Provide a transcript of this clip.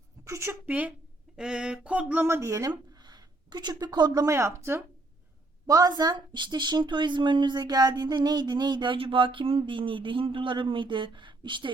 Küçük bir kodlama diyelim. Küçük bir kodlama yaptım. Bazen işte Şintoizm önünüze geldiğinde neydi neydi acaba, kimin diniydi, Hinduların mıydı, işte.